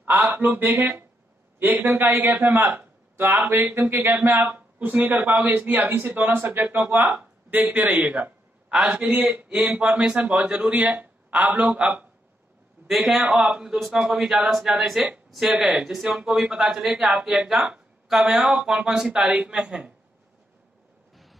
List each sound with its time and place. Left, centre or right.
0.0 s a man's voice: right
3.9 s a man's voice: right; by 8.9 s centre
9.1 s a man's voice: right
12.8 s a man's voice: centre
18.0 s speech: centre